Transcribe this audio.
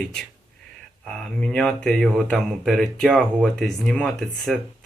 А міняти його там, перетягувати, знімати, це.